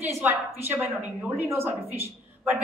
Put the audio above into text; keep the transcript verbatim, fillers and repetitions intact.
Is what? Fisherman only. He only knows how to fish. But.